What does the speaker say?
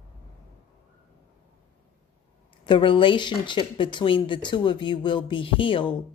The relationship between the two of you will be healed.